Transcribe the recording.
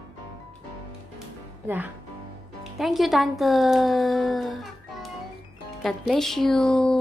Dah. Thank you, Tante. God bless you.